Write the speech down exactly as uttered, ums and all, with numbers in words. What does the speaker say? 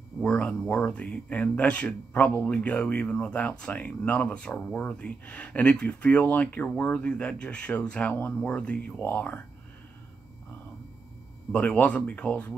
We're unworthy. And that should probably go even without saying. None of us are worthy. And if you feel like you're worthy, that just shows how unworthy you are. Um, but it wasn't because